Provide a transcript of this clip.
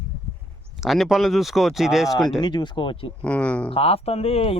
అన్ని పనులు చూసుకోవచ్చు ఇది వేసుకుంటే. అన్ని చూసుకోవచ్చు. కాస్తుంది.